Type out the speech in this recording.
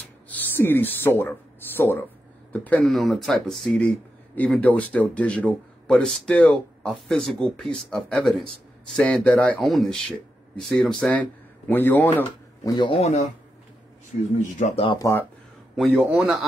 CD, sort of, depending on the type of CD, even though it's still digital, but it's still a physical piece of evidence saying that I own this shit. You see what I'm saying? When you're on a, excuse me, just dropped the iPod. When you're on an